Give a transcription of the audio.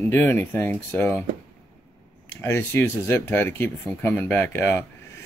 Do anything, so I just use a zip tie to keep it from coming back out.